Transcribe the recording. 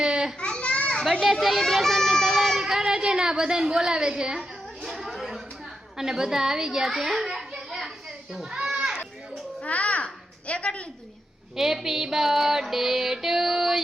Birthday સેલિબ્રેશનની તૈયારી કરે છે ને આ બધાને બોલાવે છે અને બધા આવી ગયા છે. હા, એક જ લીધું. Happy birthday to.